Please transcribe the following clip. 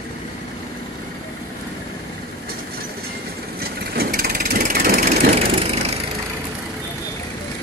(no speech)